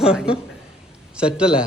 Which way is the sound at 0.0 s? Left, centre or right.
Centre.